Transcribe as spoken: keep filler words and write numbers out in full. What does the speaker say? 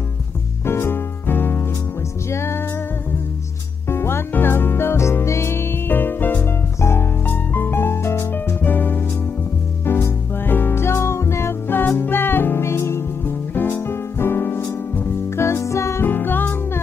It was just one of those things. But don't ever beg me, 'cause I'm gonna.